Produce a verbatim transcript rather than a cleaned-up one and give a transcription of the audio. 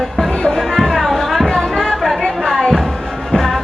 ที่อยู่ข้างหน้าเรานะคะเดินหน้าประเทศไทย